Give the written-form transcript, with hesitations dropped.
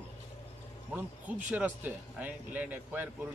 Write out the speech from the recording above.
म्हणून खुबशे रस्ते हांवें लँड एक्वायर करून.